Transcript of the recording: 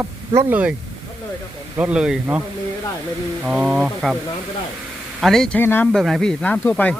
รถเลย รถเลยครับผม รถเลยเนาะ ต้องมีก็ได้ไม่มี อ๋อ ไม่ต้อง ครับ เสียน้ำก็ได้ อันนี้ใช้น้ำแบบไหนพี่ น้ำทั่วไป